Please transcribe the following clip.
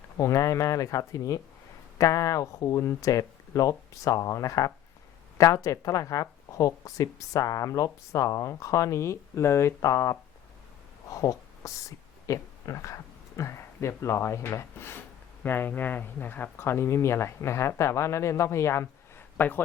โอ้ง่ายมากเลยครับทีนี้ 9 คูณ 7 ลบ 2 นะครับ 9 7 เท่าไหร่ครับ 63 ลบ 2 ข้อนี้เลยตอบ 61 นะครับ เรียบร้อยเห็นไหม ง่ายง่ายนะครับ ข้อนี้ไม่มีอะไรนะฮะแต่ว่านักเรียนต้องพยายามไปค้น